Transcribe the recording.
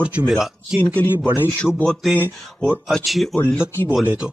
और जुमेरात ये इनके लिए बड़े ही शुभ होते हैं और अच्छे और लकी बोले तो।